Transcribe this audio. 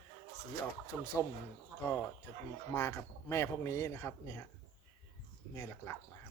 สีออกส้มๆก็จะมากับแม่พวกนี้นะครับนี่ฮะ แม่หลักๆนะครับ